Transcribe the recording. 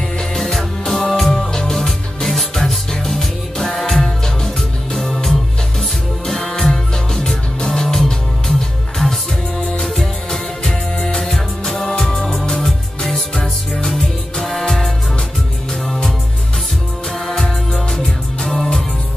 El amor, despacio en mi cuarto tú y yo, sudando mi amor. Hacerte el amor, despacio en mi cuarto tú y yo, sudando mi amor.